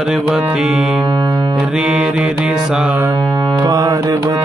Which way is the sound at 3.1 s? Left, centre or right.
Right.